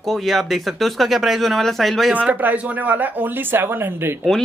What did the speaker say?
को ये आप देख सकते हो। इसका क्या प्राइस होने वाला है साहिल भाई? इसका प्राइस होने वाला है ओनली 700। ओनली।